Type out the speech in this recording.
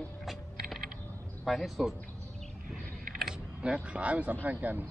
ไปให้สุด นะขามันสัมพันธ์กัน